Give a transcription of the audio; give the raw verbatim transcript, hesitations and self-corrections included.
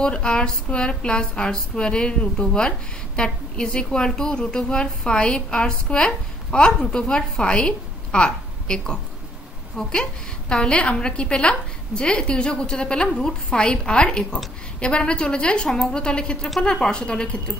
R square plus R স্কোয়ারের root over that is equal to root over five R square or root over five R একক। ওকে, তাহলে আমরা কি পেলাম যে তির্যক উচ্চতা পেলাম রুট ফাইভ আর একক। এবার আমরা চলে যাই সমগ্র তলের ক্ষেত্রফল আর পার্শ্বতলের ক্ষেত্রফল।